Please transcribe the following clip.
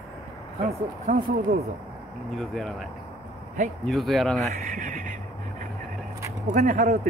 感想どうぞ。二度とやらない。はい。二度とやらない。お金払うって。